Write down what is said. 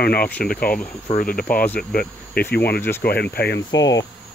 Option to call for the deposit, but if you want to just go ahead and pay in full,